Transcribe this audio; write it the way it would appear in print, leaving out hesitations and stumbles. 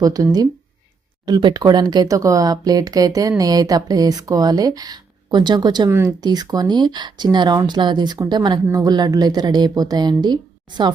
పోతుంది. లడ్డూలు పెట్టుకోవడానికి అయితే ఒక ప్లేట్కి అయితే నెయ్యి అయితే అప్లై చేసుకోవాలి. కొంచెం కొంచెం తీసుకొని చిన్న రౌండ్స్ లాగా తీసుకుంటే మనకు నువ్వుల లడ్డూలు అయితే రెడీ అయిపోతాయండి. సాఫ్ట్.